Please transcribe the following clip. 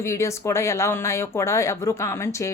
Videos కూడా ఎలా ఉన్నాయో కూడా ఎవరు కామెంట్.